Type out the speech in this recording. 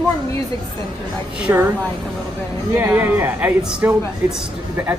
More music centered, I feel like a little bit. Yeah. It's still, it's at